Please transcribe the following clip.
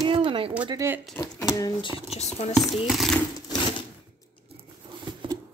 And I ordered it and just want to see.